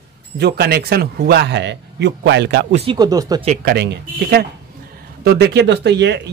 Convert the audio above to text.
जो कनेक्शन हुआ है युग कॉइल का, उसी को दोस्तों चेक करेंगे, ठीक है। तो देखिए दोस्तों, ये